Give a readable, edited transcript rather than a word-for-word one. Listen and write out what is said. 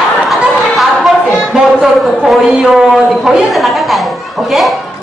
私かっこってもうちょっと来いよって、来いよじゃなかったよ。オッケー。